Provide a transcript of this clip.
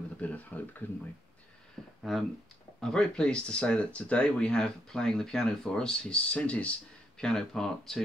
With a bit of hope, couldn't we? I'm very pleased to say that today we have playing the piano for us. He's sent his piano part to